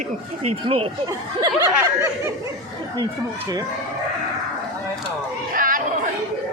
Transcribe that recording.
วิ่งทะลุ วิ่งทะลุเฉย อะไรต่อ